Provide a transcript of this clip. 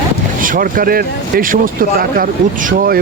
সরকারের এই সমস্ত টাকার উৎস।